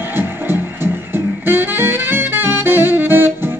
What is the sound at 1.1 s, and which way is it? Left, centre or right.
Music, right.